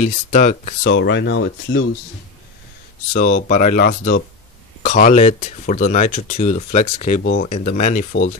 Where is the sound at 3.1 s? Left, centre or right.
Left.